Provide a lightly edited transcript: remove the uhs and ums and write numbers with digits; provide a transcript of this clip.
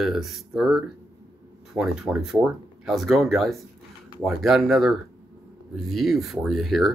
August 3rd, 2024. How's it going, guys? Well, I got another review for you here.